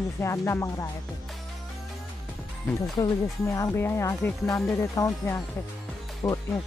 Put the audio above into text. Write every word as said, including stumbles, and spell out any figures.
जैसे आप नाम मांग रहा है तो तो उसको जैसे मैं आप गया यहाँ से एक नाम दे देता हूँ, तो यहाँ से वो।